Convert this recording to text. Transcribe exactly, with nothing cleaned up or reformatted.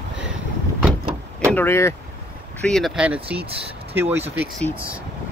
In the rear, three independent seats, two Isofix seats.